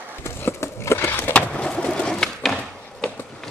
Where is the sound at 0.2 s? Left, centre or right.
Left.